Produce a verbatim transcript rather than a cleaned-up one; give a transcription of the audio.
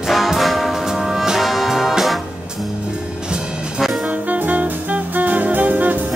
(no speech)